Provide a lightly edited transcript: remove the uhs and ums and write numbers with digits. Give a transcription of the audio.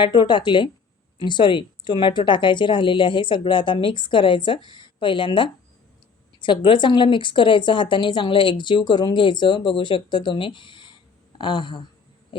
Tomato टाकले, sorry, tomato टाकायचे राहिलेले आहे. सगळं आता मिक्स करायचं. पहिल्यांदा सगळं चांगलं मिक्स करायचं, हाताने चांगलं एकजीव करून घ्यायचं. बघू शकता तुम्ही. आहा.